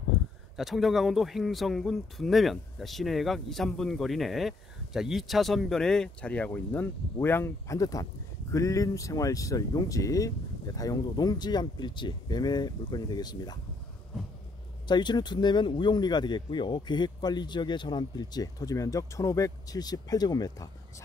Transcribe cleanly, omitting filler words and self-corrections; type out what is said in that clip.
자, 청정강원도 횡성군 둔내면 시내각 2, 3분 거리 내 2차선변에 자리하고 있는 모양 반듯한 근린생활시설 용지, 다용도 농지 한 필지 매매 물건이 되겠습니다. 자, 위치는 둔내면 우용리가 되겠고요. 계획관리지역의 전환필지, 토지면적 1578제곱미터,